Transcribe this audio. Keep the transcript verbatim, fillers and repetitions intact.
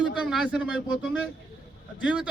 జీవితం నాశనం అయిపోతుంది. జీవితం.